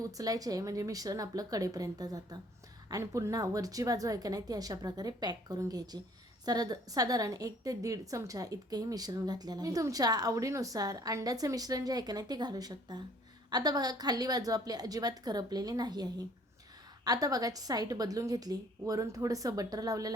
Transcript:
उचलायचे आहे म्हणजे मिश्रण आपलं कडेपर्यंत जातं. आणि पुन्हा वरची बाजू आहे का नाही ती अशा प्रकारे पॅक करून घ्यायची. साधारण 1 ते 1.5 चमचा इतकंही मिश्रण घातलेलं आहे. तुमच्या आवडीनुसार अंड्याचं मिश्रण जे आहे का नाही ते घालू शकता. आता बघा, खाली बाजू आपली अजिबात करपलेली नाही आहे. आता बघा, साईड बदलून घेतली, वरून थोडंसं बटर लावलेलं.